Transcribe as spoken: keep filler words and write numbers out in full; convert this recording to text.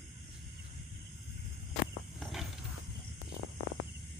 (no speech)